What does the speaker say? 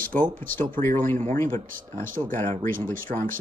Scope. It's still pretty early in the morning, but still got a reasonably strong